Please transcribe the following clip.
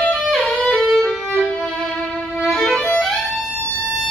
(no speech)